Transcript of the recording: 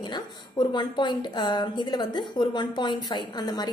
ஒரு 1 பாயிண்ட், இதில் வந்து ஒரு 1.5 அந்த மாதிரி.